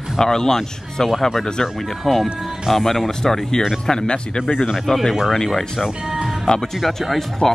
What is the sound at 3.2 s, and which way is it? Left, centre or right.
Speech, centre.